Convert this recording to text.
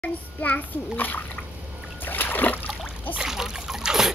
Splashy. It's splashy.